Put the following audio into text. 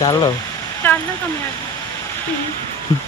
ଚାଲ। ଚାଲ ତମେ ଆଗ।